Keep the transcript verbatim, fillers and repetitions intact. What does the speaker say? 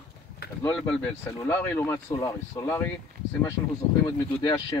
אז לא לבלבל, סלולרי לעומת סולרי. סולרי זה מה שאנחנו זוכרים עוד מדודי השמש.